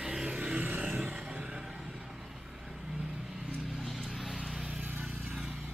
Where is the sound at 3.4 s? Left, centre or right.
Right.